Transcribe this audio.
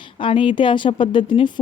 आणि इथे अशा पद्धतीने.